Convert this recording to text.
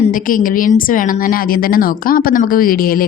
എന്തൊക്കെ ഇൻഗ്രീഡിയൻസ് വേണമെന്ന് തന്നെ ആദ്യം തന്നെ നോക്കാം. അപ്പോൾ നമുക്ക് വീഡിയോയിലേക്ക്.